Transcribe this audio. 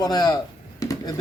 বানায়া।